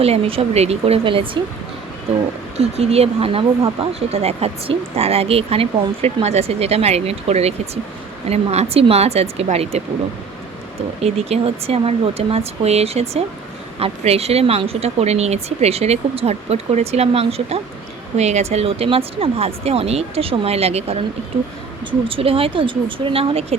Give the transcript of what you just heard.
আমি সব রেডি করে ফেলেছি। তো কী কী দিয়ে বানাবো ভাপা সেটা দেখাচ্ছি। তার আগে এখানে পমফ্রেট মাছ আছে যেটা ম্যারিনেট করে রেখেছি, মানে মাছই মাছ আজকে বাড়িতে পুরো। তো এদিকে হচ্ছে আমার লোটে মাছ হয়ে এসেছে, আর প্রেশারে মাংসটা করে নিয়েছি। প্রেশারে খুব ঝটপট করেছিলাম, মাংসটা হয়ে গেছে। আর লোটে মাছটা না ভাজতে অনেকটা সময় লাগে, কারণ একটু ঝুরঝুরে হয়, তো ঝুরঝুরে না হলে খেতে।